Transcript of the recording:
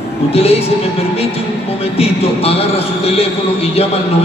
Usted le dice, me permite un momentito, agarra su teléfono y llama al